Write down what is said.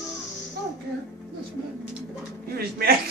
I don't care. That's mine. You just mad.